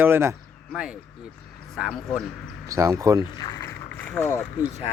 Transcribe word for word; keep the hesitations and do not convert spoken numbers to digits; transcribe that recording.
ยวเลยนะ ไม่อีกสามคน สามคน พ่อพี่ชาย